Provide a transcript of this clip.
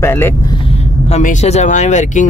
पहले। हमेशा जब आए वर्किंग।